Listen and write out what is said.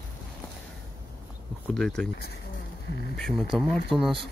Куда это они? В общем, это март у нас.